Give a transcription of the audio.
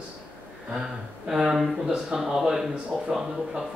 Ah. Und das kann arbeiten, ist auch für andere Plattformen.